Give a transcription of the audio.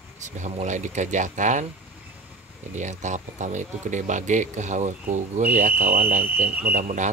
Sudah mulai dikerjakan. Jadi yang tahap pertama itu Gede Bage ke Haurpugur ya kawan, dan mudah-mudahan